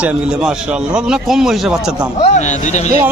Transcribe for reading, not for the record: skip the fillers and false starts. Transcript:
মিলে মাশাআল্লাহ, অনেক কম হয়েছে বাচ্চার দাম। হ্যাঁ, দুইটা মিলে।